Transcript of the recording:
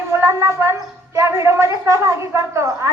मुलांना पण त्या व्हिडिओमध्ये सहभागी करतो.